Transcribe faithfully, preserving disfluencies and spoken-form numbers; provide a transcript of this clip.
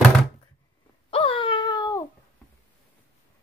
Wow!